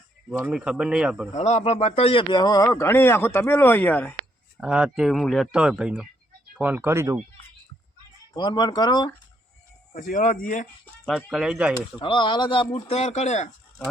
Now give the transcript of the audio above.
ગામની ખબર નહીં આપણને. હલો, આપણે બતાવીએ ભેહો. હલો, ઘણી આખો તબેલો હોય યાર. હા, તે હું લેતો હોય ભાઈનો ફોન કરી દઉં. ફોન બોન કરો, પછી હલો જઈએ. તાત્કાલિક આવી જાય. હલો, હાલ જ આ બૂટ તૈયાર કર્યા.